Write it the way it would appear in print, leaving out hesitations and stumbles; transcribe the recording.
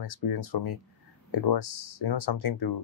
Experience for me. It was, something to